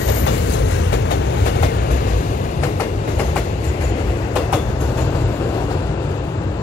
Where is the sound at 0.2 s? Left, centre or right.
Left.